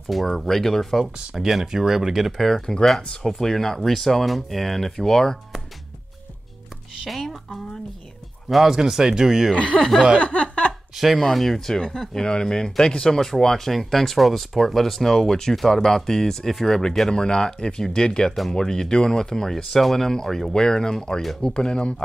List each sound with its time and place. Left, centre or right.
0.1 s speech: centre
1.3 s speech: centre
2.3 s speech: centre
7.1 s speech: centre
8.5 s speech: centre
8.7 s speech: centre
9.5 s speech: left
10.1 s chuckle: left
11.0 s speech: centre; by 21.9 s left